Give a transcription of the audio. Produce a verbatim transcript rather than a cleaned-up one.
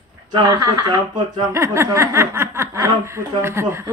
점프 점프 점프 점프 점프 점프.